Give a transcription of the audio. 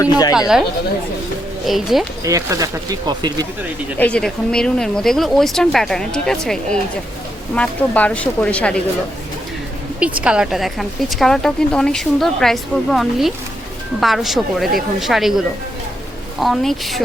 Colour, এই যে। এই একটা দেখাচ্ছি কফির ভিতরে, এই ডিজাইন। এই যে দেখুন মেরুনের মধ্যে, এগুলো ওয়েস্টার্ন প্যাটার্নে, ঠিক আছে? এই যে মাত্র 1200 করে শাড়িগুলো। পিচ কালারটা দেখান, পিচ কালারটাও কিন্তু অনেক সুন্দর। প্রাইস পড়বে অনলি 1200 করে। দেখুন শাড়িগুলো অনেক।